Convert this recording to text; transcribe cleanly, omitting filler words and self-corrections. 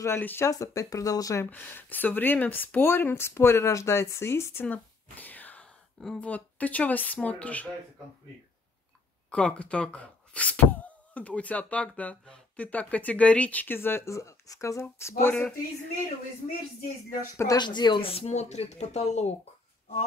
Сейчас опять продолжаем. Все время спорим, в споре рождается истина. Вот. Ты что, Вася, смотришь? Рождается конфликт. Как так? У тебя так, да? Да. Ты так категорически сказал? В споре. Вася, ты измерил, измерь здесь для шкафа. Подожди, он смотрит потолок.